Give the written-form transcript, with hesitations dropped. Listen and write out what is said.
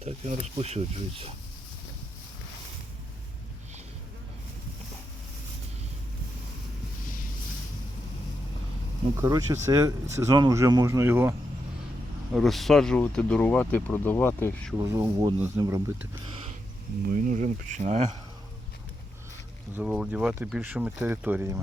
Так він розповсюджується. Ну, коротше, цей сезон вже можна його розсаджувати, дарувати, продавати, що завгодно з ним робити. Ну, він вже починає заволодівати більшими територіями.